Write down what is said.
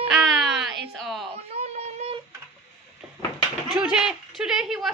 Ah, it's off. Today he was.